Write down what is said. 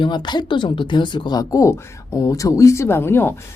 영하 8도 정도 되었을 것 같고, 저 윗지방은요.